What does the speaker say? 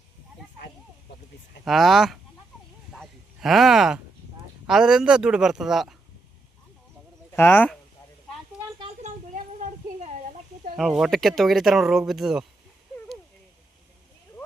ಹಾಂ ಹಾಂ, ಅದರಿಂದ ದುಡ್ಡು ಬರ್ತದ. ಹಾಂ, ಒಟ್ಟಕ್ಕೆ ತೊಗಿಲಿತ್ತಾರ ನೋಡಿ, ರೋಗ ಬಿದ್ದದು.